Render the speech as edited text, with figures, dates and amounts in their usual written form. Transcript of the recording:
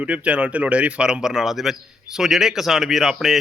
YouTube channel Dhillon dairy farm Barnala دے وچ۔ سو جیہڑے کسان ویر اپنے